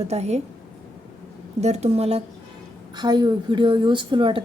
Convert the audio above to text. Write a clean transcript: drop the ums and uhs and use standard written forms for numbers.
आहे. जर तुम्हाला हा व्हिडिओ युजफुल वाटत.